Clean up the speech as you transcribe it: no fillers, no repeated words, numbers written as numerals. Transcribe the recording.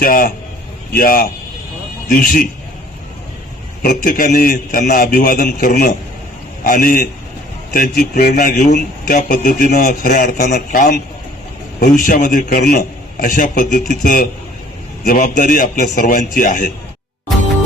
या दिवशी प्रत्येकाने त्यांना अभिवादन करणं आणि त्यांची प्रेरणा घेऊन त्या पद्धतीनं खऱ्या अर्थानं काम भविष्यामध्ये करणं, अशा पद्धतीचं जबाबदारी आपल्या सर्वांची आहे.